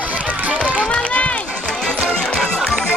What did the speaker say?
Помаленьку.